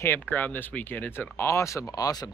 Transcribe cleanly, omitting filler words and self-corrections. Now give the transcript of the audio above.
Campground this weekend. It's an awesome, awesome